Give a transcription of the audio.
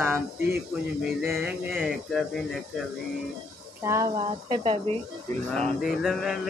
शांति कुंज मिलेंगे कभी न कभी। क्या बात है दादी। मंदिर में।